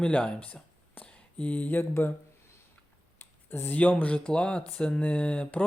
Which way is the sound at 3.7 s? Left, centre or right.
Left.